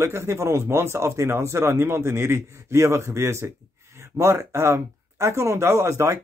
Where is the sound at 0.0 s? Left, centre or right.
Right.